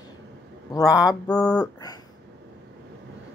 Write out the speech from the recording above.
Robert.